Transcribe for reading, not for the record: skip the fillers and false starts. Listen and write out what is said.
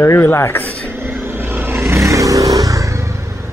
Very relaxed.